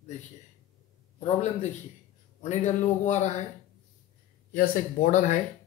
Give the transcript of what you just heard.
देखिए प्रॉब्लम देखिए, ओनिडा लोगो आ रहा है, यह एक बॉर्डर है।